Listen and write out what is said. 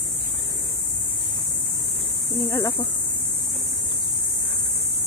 Hiningal ako.